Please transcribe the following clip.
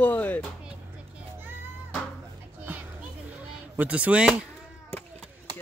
Wood. With the swing.